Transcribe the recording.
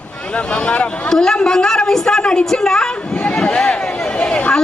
తులం బంగారం ఇస్తా అన్నాడు, ఇచ్చిండా?